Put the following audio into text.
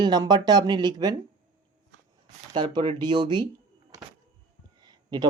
নাম্বারটা আপনি লিখবেন, তারপরে ডিওবি, ডেট।